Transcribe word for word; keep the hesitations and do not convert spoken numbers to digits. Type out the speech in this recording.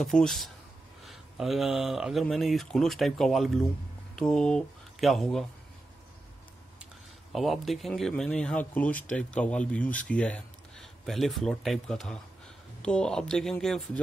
Suppose अगर मैंने इस क्लोज टाइप का वाल्व लूँ तो क्या होगा। अब आप देखेंगे मैंने यहाँ क्लोज टाइप का वाल्व यूज़ किया है, पहले फ्लोट टाइप का था। तो आप देखेंगे।